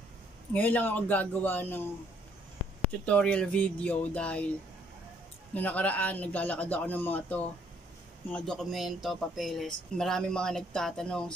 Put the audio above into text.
Ngayon lang ako gagawa ng tutorial video dahil noong nakaraan naglalakad ako ng mga dokumento, papeles. Maraming mga nagtatanong.